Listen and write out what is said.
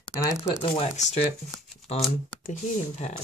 And I put the wax strip on the heating pad.